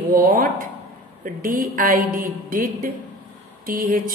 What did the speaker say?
What, DID did, THEY.